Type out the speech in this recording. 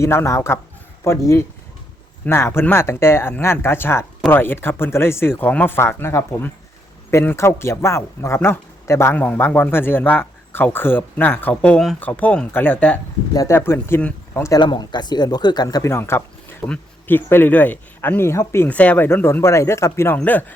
หนาวๆครับ พอดี หน้าเพิ่นมาตั้งแต่อันงานกาชาดร้อยเอ็ดครับเพิ่นก็เลยซื้อของมาฝากนะครับผม เป็นข้าวเกรียบว่าวนะครับเนาะแต่บางหม่องบางบอนเพิ่นสิเอิ้นว่าข้าวเขิบนะข้าวโป่งข้าวโพงก็แล้วแต่พื้นถิ่นของแต่ละหม่องก็สิเอิ้นบ่คือกันครับพี่น้องครับผมพลิกไปเรื่อยๆ อันนี้เฮาปิ้งแช่ไว้ดนๆบ่ได้เด้อครับพี่น้องเด้อ